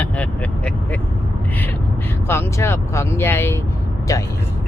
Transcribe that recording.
ของชอบของยายจ่อย